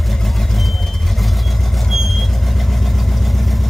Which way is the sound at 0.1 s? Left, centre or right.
Centre.